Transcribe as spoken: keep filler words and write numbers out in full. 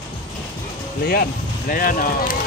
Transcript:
Lihan. Lihan, oh.